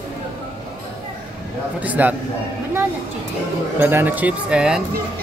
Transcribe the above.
What is that? Banana chips. Banana chips and?